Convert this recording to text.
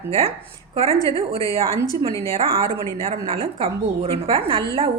குறைஞ்சது ஒரு 5 மணி நேரம் 6 மணி நேரம்னாலும் கம்பு ஊறணும். இப்போ நல்லா.